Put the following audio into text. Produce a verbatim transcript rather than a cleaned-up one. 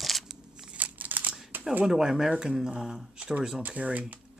I wonder why American uh, stores don't carry.